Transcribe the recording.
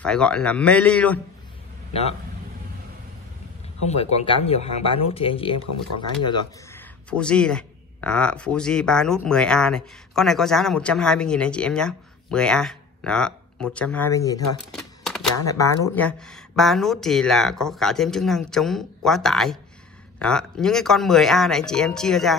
Phải gọi là mê ly luôn. Đó. Không phải quảng cáo nhiều, hàng 3 nút thì anh chị em không phải quảng cáo nhiều rồi. Fuji này. Đó, Fuji 3 nút 10A này. Con này có giá là 120.000 anh chị em nhá. 10A. Đó, 120.000 thôi. Giá là 3 nút nha. 3 nút thì là có cả thêm chức năng chống quá tải. Đó, những cái con 10A này anh chị em chia ra.